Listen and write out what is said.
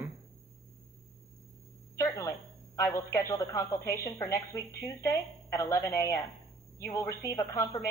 Certainly. I will schedule the consultation for next week, Tuesday at 11 a.m. You will receive a confirmation.